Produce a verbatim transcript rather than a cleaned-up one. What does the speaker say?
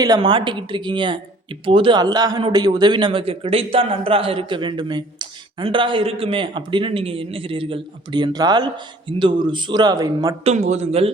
மாட்டிக்கிட்டு இருக்கீங்க, இப்போது அல்லாஹினுடைய உதவி நமக்கு கிடைத்தால் நன்றாக இருக்க வேண்டுமே, நன்றாக இருக்குமே அப்படின்னு நீங்கள் எண்ணுகிறீர்கள். அப்படி என்றால் இந்த ஒரு சூறாவை மட்டும் ஓதுங்கள்.